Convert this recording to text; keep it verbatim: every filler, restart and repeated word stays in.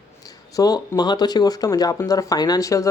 So महत्त्वाची गोष्ट म्हणजे आपण जर फायनान्शियल जर.